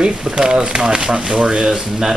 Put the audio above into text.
Because my front door is metal.